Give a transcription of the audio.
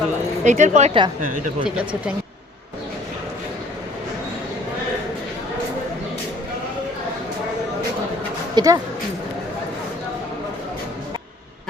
এইটার পরেরটা? হ্যাঁ, এটা। ঠিক আছে, thank. এটা।